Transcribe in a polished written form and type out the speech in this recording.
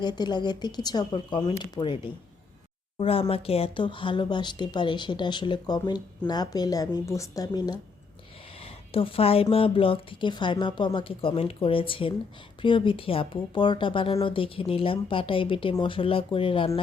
লাগাইতে লাগাইতে কিছু আবার কমেন্ট পড়ে নিই। ওরা আমাকে এত ভালোবাসতে পারে সেটা আসলে কমেন্ট না পেলে আমি বুঝতামই না। তো ফাইমা ব্লগ থেকে ফাইমা আপু আমাকে কমেন্ট করেছেন, প্রিয় বিথি আপু, পরোটা বানানো দেখে নিলাম, পাটায় বেটে মশলা করে রান্না।